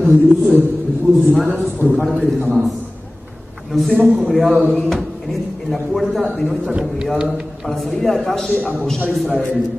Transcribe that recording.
Del uso de escudos humanos por parte de Hamás. Nos hemos congregado aquí, en la puerta de nuestra comunidad, para salir a la calle a apoyar a Israel.